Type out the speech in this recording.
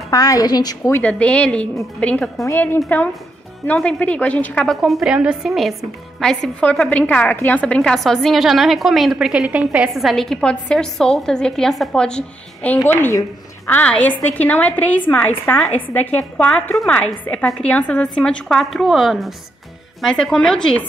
Pai, a gente cuida dele, brinca com ele, então não tem perigo, a gente acaba comprando assim mesmo. Mas se for pra brincar, a criança brincar sozinha, eu já não recomendo, porque ele tem peças ali que podem ser soltas e a criança pode engolir. Ah, esse daqui não é 3 mais, tá? Esse daqui é 4 mais, é pra crianças acima de 4 anos. Mas é como eu disse,